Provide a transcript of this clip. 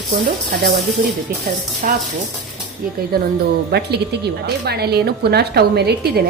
ಕೊಂಡು ಹದವಾಗಿ ಹುರಿಬೇಕು. ಇಷ್ಟಾದ್ರೆ ಸಾಕು. ಈಗ ಇದನ್ನೊಂದು ಬಟ್ಲಿಗೆ ತೆಗೆಯುವ. ಅದೇ ಬಾಣಲೆಯನ್ನು ಪುನಃ ಸ್ಟವ್ ಮೇಲೆ ಇಟ್ಟಿದ್ದೇನೆ.